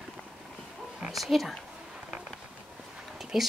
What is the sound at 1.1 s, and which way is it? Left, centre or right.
Speech, centre.